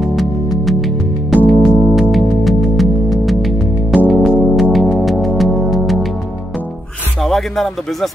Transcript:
So ಅವಾಗಿಂದ ನಮ್ದು business.